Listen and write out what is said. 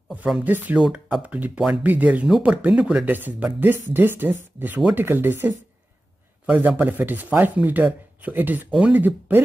From this load up to the point B, there is no perpendicular distance, but this distance, this vertical distance, for example, if it is 5 meter, so it is only the